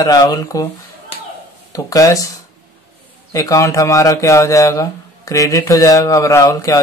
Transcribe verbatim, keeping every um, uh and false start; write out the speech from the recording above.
राहुल को, तो cash account हमारा क्या हो जाएगा, क्रेडिट हो जाएगा। अब राहुल क्या।